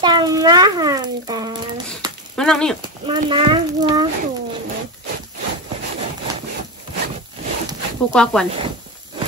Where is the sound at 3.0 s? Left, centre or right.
Centre.